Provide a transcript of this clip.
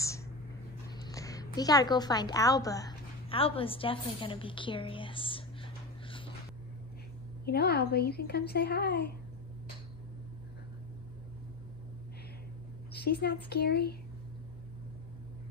We gotta go find Alba. Alba's definitely gonna be curious. You know, Alba, you can come say hi. She's not scary.